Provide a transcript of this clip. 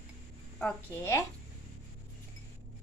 Okay.